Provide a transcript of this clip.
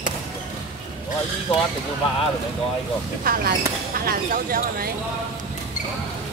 我話呢個一定要拍啊！同你講啊，呢個。拍爛手掌係咪？